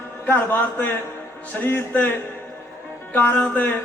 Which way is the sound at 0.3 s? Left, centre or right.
Left.